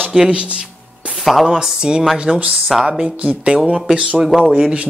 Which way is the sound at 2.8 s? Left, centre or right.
Centre.